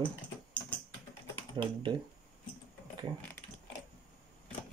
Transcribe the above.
Red, okay.